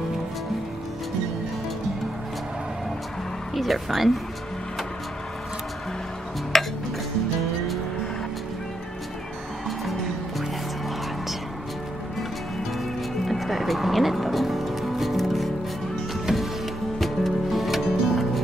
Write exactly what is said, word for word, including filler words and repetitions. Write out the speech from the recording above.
These are fun. Oh, that's a lot. It's got everything in it though.